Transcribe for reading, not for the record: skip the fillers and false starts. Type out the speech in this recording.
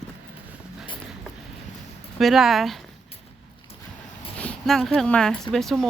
เวลา นั่งเครื่องมา 11 ชั่วโม